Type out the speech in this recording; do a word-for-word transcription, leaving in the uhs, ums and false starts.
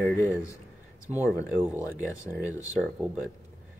There it is. It's more of an oval, I guess, than it is a circle, but.